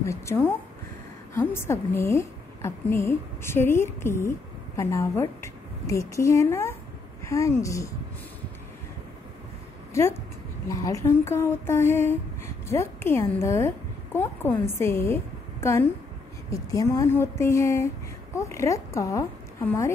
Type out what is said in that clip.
बच्चों, हम सब ने अपने शरीर की बनावट देखी है ना? हाँ जी। रक्त लाल रंग का होता है। रक्त के अंदर कौन कौन से कण विद्यमान होते हैं और रक्त का हमारे।